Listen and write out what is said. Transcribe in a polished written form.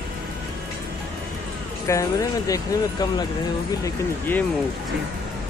कैमरे में देखने में कम लग रही होगी, लेकिन ये मूर्ति।